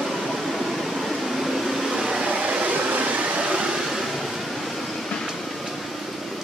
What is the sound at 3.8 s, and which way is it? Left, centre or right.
Waves, centre.